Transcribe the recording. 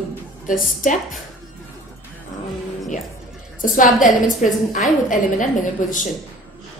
The step. Yeah. So swap the elements present in I with element at minimum position.